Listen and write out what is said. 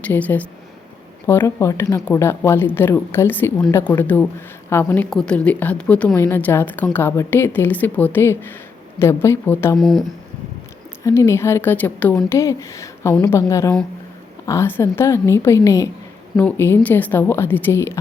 చేసే పొరపాటున కూడా వాళ్ళిద్దరూ కలిసి ఉండకూడదు. అవని కూతురిది అద్భుతమైన జాతకం కాబట్టి తెలిసిపోతే దెబ్బైపోతాము అని నిహారిక చెప్తూ ఉంటే, అవును బంగారం, ఆశంతా నీపైనే, నువ్వు ఏం చేస్తావో అది చెయ్యి.